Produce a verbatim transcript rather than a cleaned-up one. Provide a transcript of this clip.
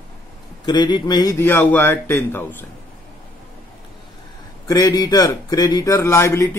Credit में ही दिया हुआ है ten thousand. Creditor, creditor liability.